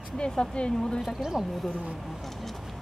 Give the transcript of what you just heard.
で、撮影に戻りたければ戻るボタン。